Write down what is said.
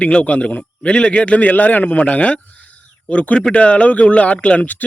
உட்காந்துருக்கணும். வெளியில் கேட்லேருந்து எல்லாரையும் அனுப்ப மாட்டாங்க. ஒரு குறிப்பிட்ட அளவுக்கு உள்ள ஆட்களை அனுப்பிச்சிட்டு.